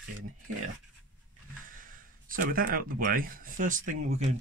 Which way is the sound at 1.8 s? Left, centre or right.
Right.